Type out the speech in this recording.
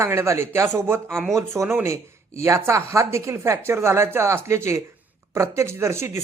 सांगण्यात आले. त्यासोबत अमोल सोनवणे याचा हात देखील फ्रॅक्चर झाल्याचा असल्याचे प्रत्यक्षदर्शी.